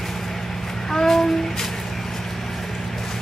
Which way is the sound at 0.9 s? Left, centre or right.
Centre.